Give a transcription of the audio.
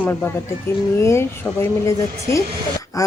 আমার বাবাটাকে নিয়ে সবাই মিলে যাচ্ছি।